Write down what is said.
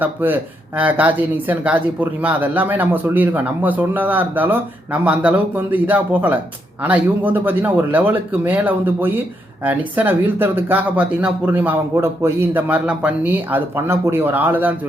தப்பு, காஜி நிக்சன், காஜி பூர்ணிமா அதெல்லாமே நம்ம சொல்லியிருக்கோம். நம்ம சொன்னதாக இருந்தாலும் நம்ம அந்த அளவுக்கு வந்து இதாக போகலை. ஆனால் இவங்க வந்து பார்த்திங்கன்னா ஒரு லெவலுக்கு மேலே வந்து போய் நிக்சனை வீழ்த்துறதுக்காக பார்த்தீங்கன்னா பூர்ணிமா அவங்க கூட போய் இந்த மாதிரிலாம் பண்ணி அது பண்ணக்கூடிய ஒரு ஆள் தான்.